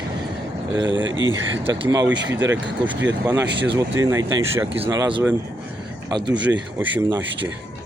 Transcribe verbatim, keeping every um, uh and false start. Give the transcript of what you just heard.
E, I taki mały świderek kosztuje dwanaście złotych, najtańszy, jaki znalazłem, a duży osiemnaście.